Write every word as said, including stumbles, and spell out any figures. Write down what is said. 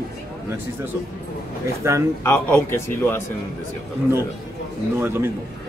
No existe eso. Están... A- aunque sí lo hacen de cierta manera. No, no es lo mismo.